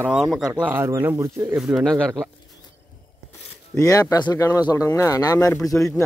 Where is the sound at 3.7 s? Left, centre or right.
Left.